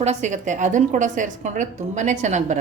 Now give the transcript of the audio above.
ಕೂಡ ಸಿಗುತ್ತೆ, ಅದನ್ನು ಕೂಡ ಸೇರಿಸ್ಕೊಂಡ್ರೆ ತುಂಬಾ ಚೆನ್ನಾಗಿ ಬರುತ್ತೆ.